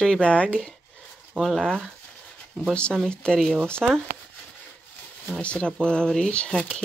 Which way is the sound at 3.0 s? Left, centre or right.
Centre.